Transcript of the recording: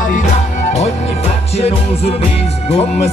Ogni faccia è un sorriso, come.